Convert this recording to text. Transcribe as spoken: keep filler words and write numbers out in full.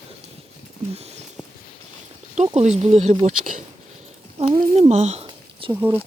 То колись були грибочки, але нема цього року.